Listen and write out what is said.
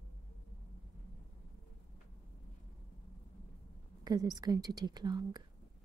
because it's going to take long.